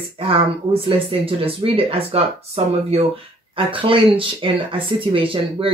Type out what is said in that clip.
Who's listening to this reading has got some of you a clinch in a situation where